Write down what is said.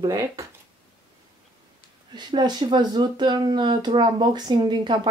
Black. Și le-ați și văzut într-un unboxing din campania.